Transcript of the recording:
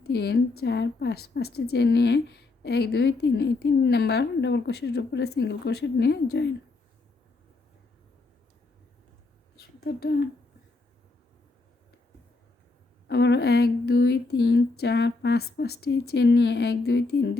3 4 5, 5টি চেন নিয়ে 1 2 3, এই 3 নাম্বার ডাবল ক্রোশেটের উপরে সিঙ্গেল ক্রোশেট নিয়ে জয়েন। সুতাটা আবারও 1 2 3 4 5, 5টি চেন নিয়ে 1 2 3।